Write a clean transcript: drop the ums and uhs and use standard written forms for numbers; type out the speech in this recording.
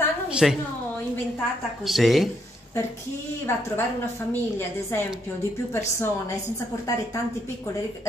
Mi sono inventata così. Sì. Per chi va a trovare una famiglia, ad esempio, di più persone, senza portare tanti piccoli.